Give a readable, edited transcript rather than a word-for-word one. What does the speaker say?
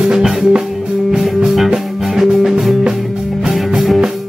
(no speech)